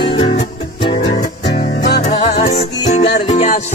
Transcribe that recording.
Μα στην καρδιά.